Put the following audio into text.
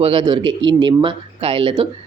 ఎక్కువగా దొరికే ఈ నిమ్మకాయలతో.